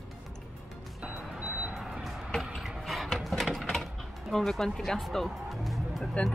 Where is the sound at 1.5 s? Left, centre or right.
Right.